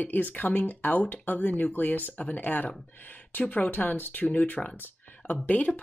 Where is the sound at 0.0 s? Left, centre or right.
Left.